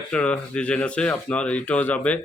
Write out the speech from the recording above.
একটা ডিজাইন আছে আপনার, এটাও যাবে।